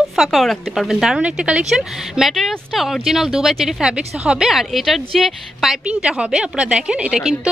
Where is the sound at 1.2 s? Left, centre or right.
Centre.